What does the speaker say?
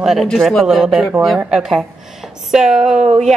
Let it drip a little bit more. Yep. Okay. So yeah.